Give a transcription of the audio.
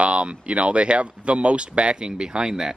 You know, they have the most backing behind that.